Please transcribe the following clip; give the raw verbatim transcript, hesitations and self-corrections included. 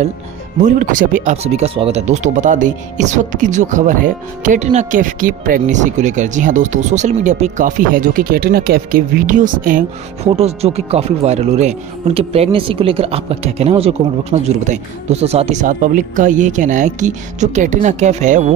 बॉलीवुड खुशियां पे आप सभी का स्वागत है। दोस्तों बता दें इस वक्त की जो खबर है कैटरीना कैफ की प्रेगनेंसी को लेकर। जी हां दोस्तों, सोशल मीडिया पे काफ़ी है जो कि कैटरीना कैफ के videos and photos जो कि काफ़ी वायरल हो रहे हैं। उनकी प्रेगनेंसी को लेकर आपका क्या कहना है मुझे कमेंट बॉक्स में जरूर बताएं। दोस्तों साथ ही साथ पब्लिक का ये कहना है कि जो कैटरीना कैफ है वो।